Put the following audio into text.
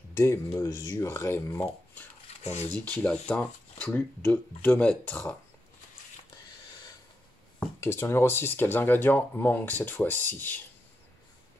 Démesurément. On nous dit qu'il atteint plus de 2 mètres. Question numéro 6. Quels ingrédients manquent cette fois-ci?